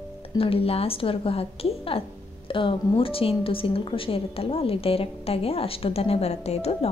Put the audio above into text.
ನೋಡಿ, ಲಾಸ್ಟ್ವರೆಗೂ ಹಾಕಿ 3 ಚೈನ್ದು single crochet ಇರುತ್ತಲ್ವ, ಅಲ್ಲಿ ಡೈರೆಕ್ಟಾಗಿ ಅಷ್ಟುದ್ದನೇ ಬರುತ್ತೆ ಇದು.